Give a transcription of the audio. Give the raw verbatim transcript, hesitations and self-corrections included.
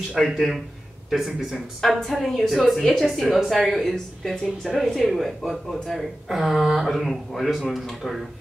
Each item, thirteen percent. I'm telling you. So the H S T in Ontario is thirteen percent. I don't know, it's everywhere or Ontario. Uh, I don't know. I just know in Ontario.